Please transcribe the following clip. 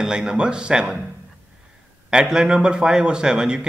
line number 7. At line number 5 or 7, you